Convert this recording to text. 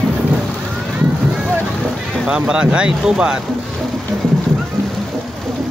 From Barangay Tuban.